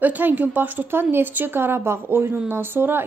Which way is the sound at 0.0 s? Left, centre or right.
Right.